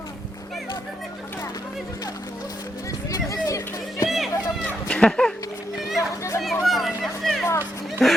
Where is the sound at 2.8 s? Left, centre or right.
Left.